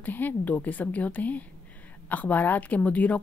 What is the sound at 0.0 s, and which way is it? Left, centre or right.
Speech, left.